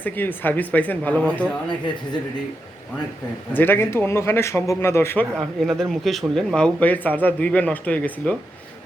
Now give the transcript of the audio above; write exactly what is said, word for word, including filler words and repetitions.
কি সার্ভিস পাইছেন ভালো মতো? অনেক ফেসিলিটি অনেক, যেটা কিন্তু অন্যখানে সম্ভব না দর্শক, এনাদের মুখে শুনলেন। মাহবুব ভাইয়ের চার্জার দুইবার নষ্ট হয়ে গেছিল।